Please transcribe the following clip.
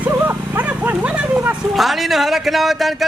મને ફોનમાં ના વિશ્વાસ. હાળીને હરખ ના હોય તાન.